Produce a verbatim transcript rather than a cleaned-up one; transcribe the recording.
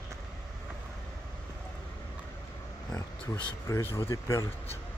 Evo, tu se proizvodi pelet.